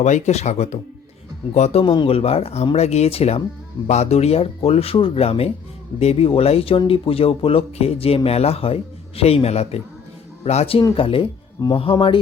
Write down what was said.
সবাইকে স্বাগত। গত মঙ্গলবার আমরা গিয়েছিলাম বাদুড়িয়ার কলসুর গ্রামে দেবী ওলাইচণ্ডী পূজা উপলক্ষে যে মেলা হয় সেই মেলাতে। প্রাচীনকালে মহামারী।